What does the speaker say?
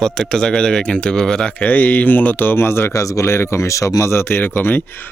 প্রত্যেকটা জায়গায় জায়গায় কিন্তু এভাবে রাখে। এই মূলত মাজরার কাজগুলো এরকমই, সব মাজরাতে এরকমই।